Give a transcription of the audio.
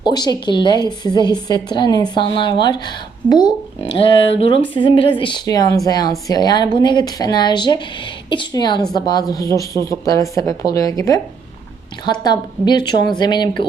O şekilde size hissettiren insanlar var. Bu durum sizin biraz iç dünyanıza yansıyor. Yani bu negatif enerji iç dünyanızda bazı huzursuzluklara sebep oluyor gibi. Hatta birçoğunuz eminim ki